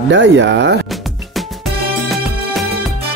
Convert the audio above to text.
Daya.